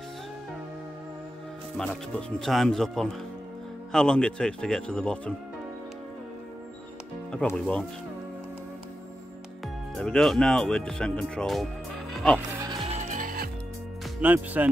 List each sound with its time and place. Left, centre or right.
1.8 s speech: centre
7.2 s speech: centre
9.9 s speech: centre
12.1 s music: centre
12.4 s music: right
14.2 s speech: centre